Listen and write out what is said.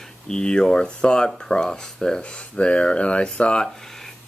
Your thought process there. And I thought,